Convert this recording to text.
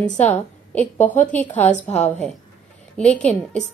हिंसा एक बहुत ही खास भाव है, लेकिन इस।